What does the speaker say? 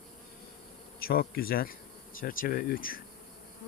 Çok güzel. Çerçeve 3.